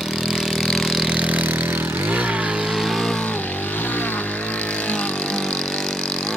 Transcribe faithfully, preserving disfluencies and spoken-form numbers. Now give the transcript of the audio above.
(no speech)